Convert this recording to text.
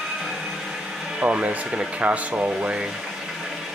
Oh man, it's taking a castle away.